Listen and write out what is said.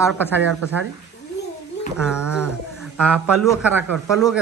और पछाड़ी, और पछाड़ी। हाँ, आ पल्लुओ खड़ा कर, पल्लुओ के।